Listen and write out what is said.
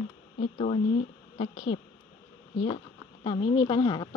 ไอตัวนี้ตะเข็บ เยอะ แต่ไม่มีปัญหากับ